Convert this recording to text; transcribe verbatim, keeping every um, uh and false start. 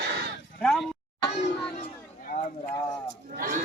Ram Ram Ram.